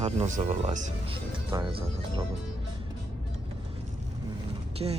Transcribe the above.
Гарно завелася. Так, зараз зробимо. Окей.